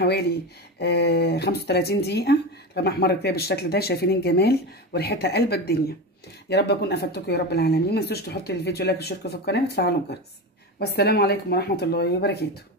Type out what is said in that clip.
حوالي 35 دقيقة لما احمرت كده بالشكل ده. شايفين الجمال وريحتها قلب الدنيا. يا رب أكون افدتكم يا رب العالمين. ما تنسوش تحطوا الفيديو لايك وتشتركوا في القناة وتفعلوا الجرس. والسلام عليكم ورحمة الله وبركاته.